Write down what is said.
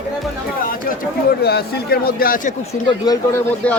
এটা আছে হচ্ছে পিওর সিল্কের মধ্যে আছে, খুব সুন্দর ডুয়েল টোনের মধ্যে।